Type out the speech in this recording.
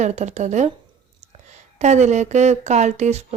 ചേർത്തെടുത്തത്. അതിലേക്ക് 1/4 ടീസ്പൂൺ.